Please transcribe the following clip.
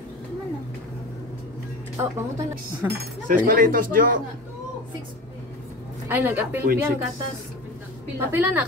Oh, pangutan na. Ses palitos, Jo. Ay, nag-apil piyang gatas. Papila na.